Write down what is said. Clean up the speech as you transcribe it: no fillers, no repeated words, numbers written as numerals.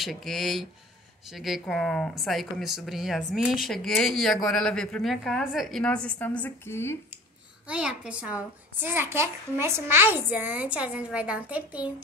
Saí com a minha sobrinha Yasmin, cheguei e agora ela veio pra minha casa e nós estamos aqui. Olha, pessoal, você já quer que comece mais antes? A gente vai dar um tempinho.